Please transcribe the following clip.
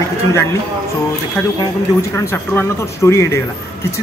କିଛି ମୁଁ ଜାଣିନି। ସୋ ଦେଖାଯାଉ କ'ଣ କେମିତି ହେଉଛି, କାରଣ ଚାପ୍ଟର 1 ତ ଷ୍ଟୋରି ଏଣ୍ଡ ହେଇଗଲା କିଛି।